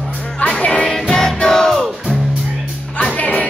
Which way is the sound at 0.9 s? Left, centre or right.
Centre.